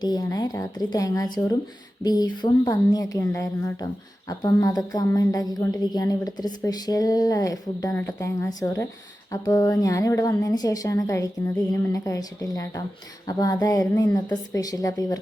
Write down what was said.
ചെയ്യണേ. രാത്രി തേങ്ങാച്ചോറും ബീഫും പന്നിയൊക്കെ ഉണ്ടായിരുന്നു കേട്ടോ. അപ്പം അതൊക്കെ അമ്മ ഉണ്ടാക്കിക്കൊണ്ടിരിക്കുകയാണ്. ഇവിടുത്തെ ഒരു സ്പെഷ്യൽ ഫുഡാണ് കേട്ടോ തേങ്ങാച്ചോറ്. അപ്പോൾ ഞാനിവിടെ വന്നതിന് ശേഷമാണ് കഴിക്കുന്നത്, ഇതിന് മുന്നേ കഴിച്ചിട്ടില്ല കേട്ടോ. അപ്പോൾ അതായിരുന്നു ഇന്നത്തെ സ്പെഷ്യൽ. അപ്പോൾ ഇവർക്ക്.